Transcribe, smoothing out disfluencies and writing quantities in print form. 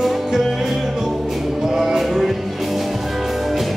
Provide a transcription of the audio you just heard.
Can my dream.